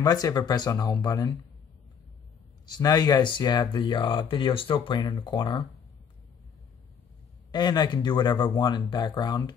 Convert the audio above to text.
Let's say if I press on the home button. So now you guys see I have the video still playing in the corner. And I can do whatever I want in the background.